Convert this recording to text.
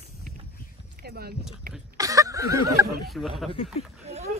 Kayak bagus.